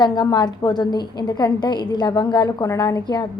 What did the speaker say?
మారిపోతుంది. ఎందుకంటే ఇది లవంగాలు కొనడానికి.